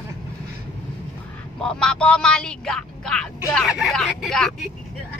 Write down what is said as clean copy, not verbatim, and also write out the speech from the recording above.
Mak poma li gak, gak, gak, gak, gak.